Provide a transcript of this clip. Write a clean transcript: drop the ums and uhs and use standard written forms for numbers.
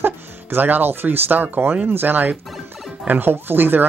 Because I got all 3 star coins, and hopefully there